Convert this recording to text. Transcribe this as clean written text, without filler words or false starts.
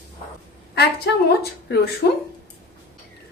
1 চামচ রসুন।